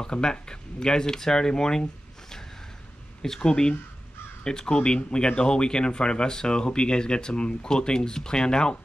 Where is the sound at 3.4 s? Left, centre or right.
Centre.